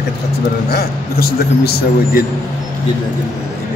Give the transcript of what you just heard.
كتبقى تمرن معاه، توصل ذاك المستوى ديال.